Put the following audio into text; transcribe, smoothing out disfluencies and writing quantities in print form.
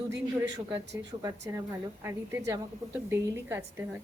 দুদিন ধরে শোকাচ্ছে, শোকাচ্ছে না ভালো। আর রিতের জামা কাপড় তো ডেইলি কাচতে হয়।